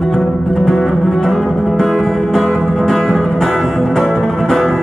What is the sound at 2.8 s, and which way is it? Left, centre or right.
Music, centre.